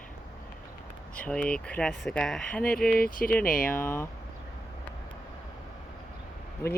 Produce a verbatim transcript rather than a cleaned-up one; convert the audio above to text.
저의 그라스가 하늘을 찌르네요.